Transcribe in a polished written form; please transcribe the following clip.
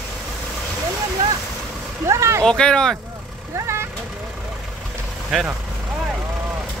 Ok rồi. Hết rồi.